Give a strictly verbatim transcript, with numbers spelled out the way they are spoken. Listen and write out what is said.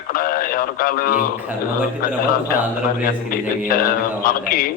ఎవరికాలు ఏం కర్మ పట్టిందిరా బాబు ఆంధ్రప్రదేశ్కి నిజంగా ఏమన్నా మనకి.